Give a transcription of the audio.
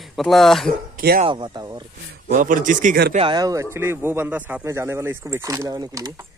मतलब क्या बताऊँ। और वहाँ पर जिसकी घर पे आया हूँ एक्चुअली वो बंदा साथ में जाने वाला इसको वैक्सीन दिलाने के लिए।